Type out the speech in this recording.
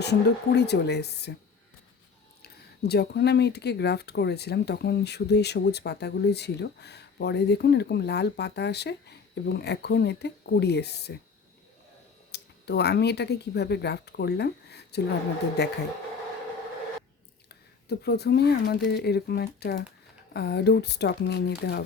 সুন্দর কুড়ি চলে এসছে। যখন আমি এটিকে গ্রাফট করেছিলাম তখন শুধু এই সবুজ পাতাগুলোই ছিল, পরে দেখুন এরকম লাল পাতা আসে এবং এখন এতে কুড়ি এসছে। তো আমি এটাকে কিভাবে গ্রাফট করলাম চলুন আপনাদের দেখাই। তো প্রথমেই আমাদের এরকম একটা রুট স্টক নিয়ে নিতে হবে।